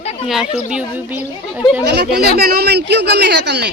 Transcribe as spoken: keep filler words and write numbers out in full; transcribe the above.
ના સુબી ઉબી. તમે કુંદરબેન ઓમેન કયું ગમે છે તમને?